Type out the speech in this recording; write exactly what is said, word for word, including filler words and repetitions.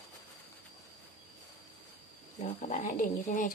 Đó, các bạn hãy để như thế này.